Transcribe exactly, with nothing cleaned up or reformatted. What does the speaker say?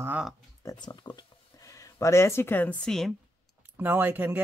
Ah, that's not good. But as you can see, now I can get